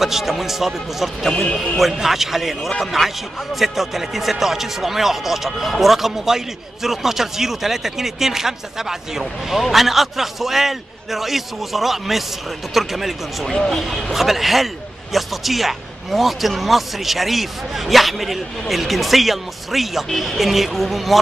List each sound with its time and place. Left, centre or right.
0.0 s speech: centre
1.3 s speech: left
1.6 s speech: centre